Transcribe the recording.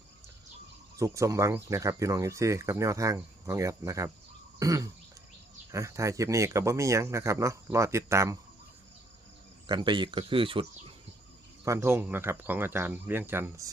สุขสมหวังนะครับ พี่น้อง FC กับแนวทางของแอดนะครับ ท้ายคลิปนี้ก็บ่มีหยังนะครับเนาะรอติดตาม กันไปอีกก็คือชุด ฟันธงนะครับ ของอาจารย์เวียงจันทร์